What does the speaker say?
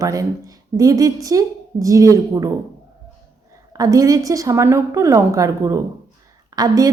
পারেন। দিয়ে দিচ্ছি জিরের গুঁড়ো, আর দিয়ে দিচ্ছি সামান্য একটু লঙ্কার গুঁড়ো, আর দিয়ে